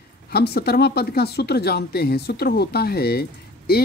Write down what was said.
हम 17वां पद का सूत्र जानते हैं। सूत्र होता है a।